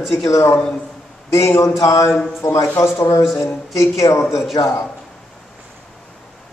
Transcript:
Particular on being on time for my customers and take care of the job.